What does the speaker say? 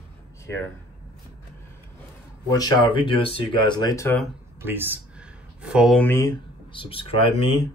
Here. Watch our videos. See you guys later. Please follow me, subscribe me.